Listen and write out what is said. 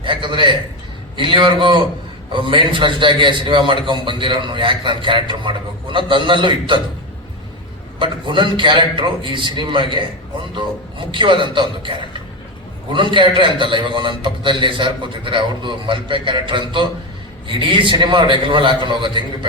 ಯಾಕಂದರೆ ಇಲ್ಲಿವರೆಗೂ main fledged ಆಗಿ ಸಿನಿಮಾ ಮಾಡ್ಕೊಂಡು ಬಂದಿರೋನು ಯಾಕೆ ನಾನು ಕ್ಯಾರೆಕ್ಟರ್ ಮಾಡಬೇಕು ಅನ್ನೋದು ನನ್ನಲ್ಲೂ ಇತ್ತದು. ಬಟ್ ಗುಣನ್ ಕ್ಯಾರೆಕ್ಟ್ರು ಈ ಸಿನಿಮಾಗೆ ಒಂದು ಮುಖ್ಯವಾದಂಥ ಒಂದು ಕ್ಯಾರೆಕ್ಟ್ರು. ಗುಣನ್ ಕ್ಯಾರೆಕ್ಟ್ರೇ ಅಂತಲ್ಲ, ಇವಾಗ ನನ್ನ ಪಕ್ಕದಲ್ಲಿ ಸರ್ ಕೂತಿದ್ದಾರೆ, ಅವ್ರದ್ದು ಮಲ್ಪೆ ಕ್ಯಾರೆಕ್ಟರ್ ಅಂತೂ ಇಡೀ ಸಿನಿಮಾ ರೆಗ್ಯುಲರ್ ಹಾಕೊಂಡು ಹೋಗುತ್ತೆ. ಹೆಂಗೆ.